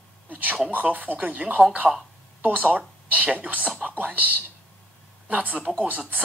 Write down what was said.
你穷和富跟银行卡多少钱有什么关系？那只不过是。